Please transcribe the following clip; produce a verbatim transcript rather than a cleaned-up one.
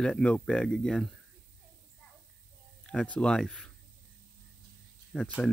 That milk bag again. That's life. That's a